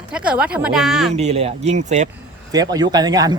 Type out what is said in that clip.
ถ้าเกิดว่าธรรมดา โอ้ยยิ่งดีเลยอ่ะยิ่ง save อายุการใช้งาน